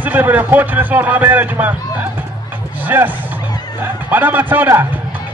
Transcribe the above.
Bebree coach ne sɛ ɔno abɛyɛ adwuma. Yes, Madam Matilda.